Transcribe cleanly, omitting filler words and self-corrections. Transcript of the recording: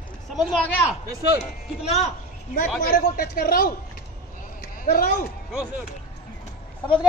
समझ में आ गया? Yes sir. कितना मैं तुम्हारे को टच कर रहा हूँ, कर रहा हूँ। समझ गए?